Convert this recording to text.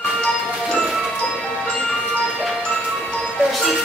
Pero sí.